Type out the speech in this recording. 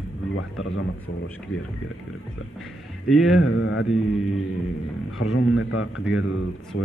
لواحد الدرجة ما تصوروش، كبير كبير كبير بزاف. إيه غادي نخرجوا من النطاق ديال التصوير.